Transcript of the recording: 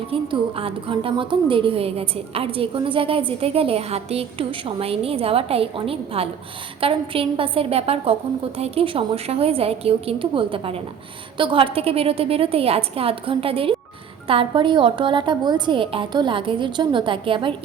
কিন্তু আধ ঘন্টা মতন দেরি হয়ে গেছে। আর যে কোনো জায়গায় যেতে গেলে হাতে একটু সময় নিয়ে যাওয়াটাই অনেক ভালো, কারণ ট্রেন বাসের ব্যাপার, কখন কোথায় কী সমস্যা হয়ে যায় কেউ কিন্তু বলতে পারে না। তো ঘর থেকে বেরোতে বেরোতেই আজকে আধ ঘন্টা দেরি। তারপরে এই অটোওয়ালাটা বলছে এত লাগেজের জন্য তাকে আবার।